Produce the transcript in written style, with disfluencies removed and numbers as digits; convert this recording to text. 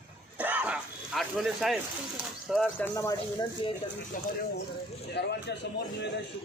आठवले साहेब, तर त्यांना माझी विनंती आहे, त्यांनी समोर येऊन सर्वांच्या समोर निवेदन.